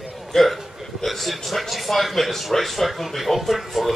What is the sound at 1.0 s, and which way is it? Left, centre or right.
Speech, centre.